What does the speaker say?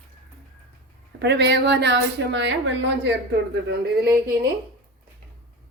അപ്പോൾ വേകാൻ ആവശ്യമായ വെള്ളവും ചേർത്ത് കൊടുത്തിട്ടുണ്ട്. ഇതിലേക്ക് ഇനി